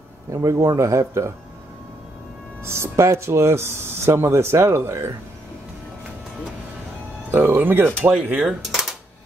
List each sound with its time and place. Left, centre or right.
0.3 s speech: right
2.6 s speech: right
7.2 s speech: right
8.5 s typewriter: centre